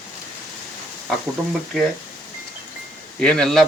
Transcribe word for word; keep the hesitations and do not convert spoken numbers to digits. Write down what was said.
ಆ ಕುಟುಂಬಕ್ಕೆ ಏನೆಲ್ಲ.